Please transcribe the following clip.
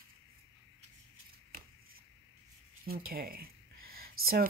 Okay, so